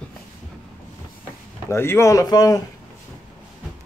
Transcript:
Now you on the phone?